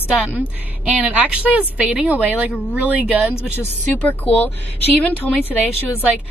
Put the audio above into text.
Done. And it actually is fading away like really good, which is super cool. She even told me today, she was like,